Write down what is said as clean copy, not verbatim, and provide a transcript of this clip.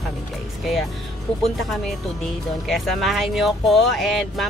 Kami, guys. Kaya pupunta kami today doon. Kaya samahan niyo ko and